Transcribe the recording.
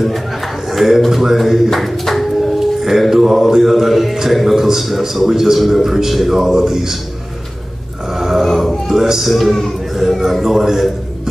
And play and do all the other technical stuff. So we just really appreciate all of these blessed and anointed.